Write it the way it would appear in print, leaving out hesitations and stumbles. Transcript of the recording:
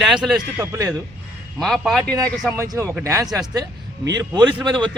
డ్యాన్సులు వేస్తే తప్పులేదు. మా పార్టీ నాయకులకు సంబంధించిన ఒక డ్యాన్స్ వేస్తే మీరు పోలీసుల మీద ఒత్తిడి.